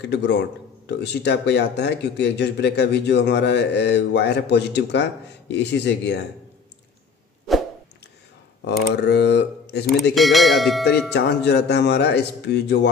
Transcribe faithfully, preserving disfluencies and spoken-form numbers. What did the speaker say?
To ground. तो इसी type का ये आता है, क्योंकि एग्जॉस्ट ब्रेक का भी जो हमारा वायर है पॉजिटिव का, ये इसी से गया है। और इसमें देखिएगा अधिकतर ये चांस जो रहता है हमारा इस जो।